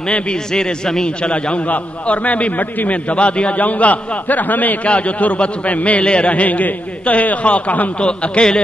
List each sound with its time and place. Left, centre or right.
0.3 s speech: centre
1.7 s a man's voice: left
8.0 s speech: left